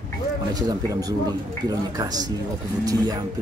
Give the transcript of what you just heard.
Wanacheza mpira mzuri, mpira wenye kasi, wa kuvutia, mpira.